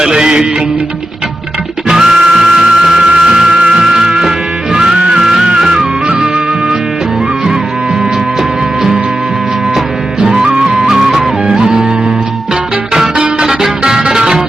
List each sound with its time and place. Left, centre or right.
0.0 s music: centre
1.9 s music: centre
9.7 s music: centre
12.9 s music: centre